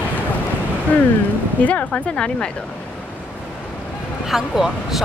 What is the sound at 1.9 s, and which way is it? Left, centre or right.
Speech, centre.